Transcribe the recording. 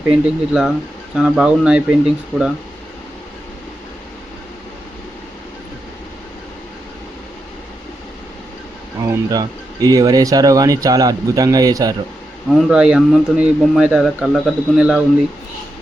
Paintings ఇట్లా చాలా బాగున్నాయి పెయింటింగ్స్ కూడా. అవునురా, ఇది ఎవరు వేశారో కానీ చాలా అద్భుతంగా వేశారు. అవునురా, ఈ హనుమంతుని బొమ్మ అయితే అలా కళ్ళకద్దుకునేలా ఉంది.